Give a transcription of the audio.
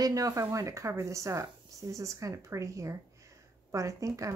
Didn't know if I wanted to cover this up. See, this is kind of pretty here, but I think I'm